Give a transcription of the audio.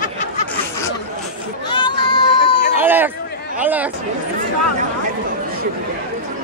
Alex! Alex!